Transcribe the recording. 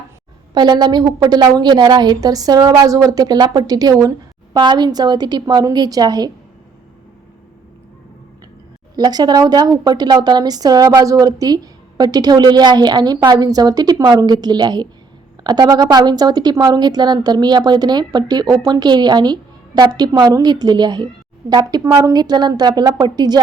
पहिल्यांदा मी हुकपट्टी लावून घेणार आहे. तर सरळ बाजूवरती आपल्याला पट्टी ठेवून पाव इंचावरती टीप मारून घ्यायची आहे. लक्षात राहू द्या, हुकपट्टी लावताना मी सरळ बाजूवरती पट्टी ठेवलेली आहे आणि पाव इंचावरती टीप मारून घेतलेली आहे. आता बघा, पाव इंचावरती टीप मारून घेतल्यानंतर मी या पद्धतीने पट्टी ओपन केली आणि डापटीप मारून घेतलेली आहे. डापटीप मारून घेतल्यानंतर आपल्याला पट्टी जी